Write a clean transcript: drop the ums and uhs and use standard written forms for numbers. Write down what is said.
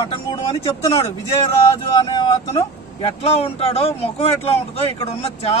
అట్టంగూడెం అని చెప్తున్నాడు. విజయరాజు అనే అతను ఎట్లా ఉంటాడో, ముఖం ఎట్లా ఉంటుందో ఇక్కడ ఉన్న చాలా.